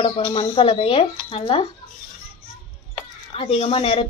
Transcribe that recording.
போட போகிற மண் கலவையை நல்லா அதிகமாக நிரப்பி.